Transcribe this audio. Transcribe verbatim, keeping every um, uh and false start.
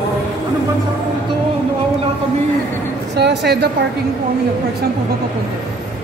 Anong bansa po ito? Nawawala kami. Sa Seda parking po kami nag-park. Saan po ba papunta?